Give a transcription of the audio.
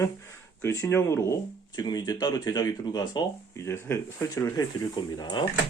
그 신형으로 지금 이제 따로 제작이 들어가서 이제 설치를 해 드릴 겁니다.